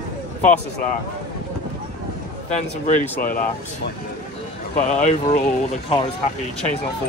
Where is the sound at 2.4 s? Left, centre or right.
Left.